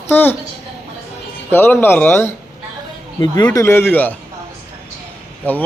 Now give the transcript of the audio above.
ఎవరున్నారా? మీ beauty లేదుగా.